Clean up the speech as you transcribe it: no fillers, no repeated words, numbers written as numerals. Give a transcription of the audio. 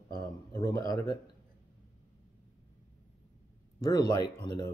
aroma out of it. Very light on the nose.